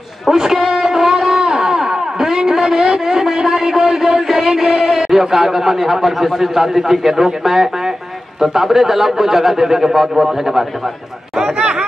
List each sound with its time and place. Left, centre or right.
0.3 s a sound: centre
4.5 s a man's voice: centre
11.5 s speech: right